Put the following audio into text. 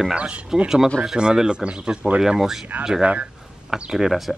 Es mucho más profesional de lo que nosotros podríamos llegar a querer hacer.